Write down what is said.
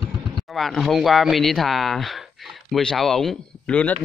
Các bạn, hôm qua mình đi thả 16 ống lươn rất.